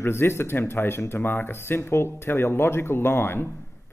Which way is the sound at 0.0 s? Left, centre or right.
Left.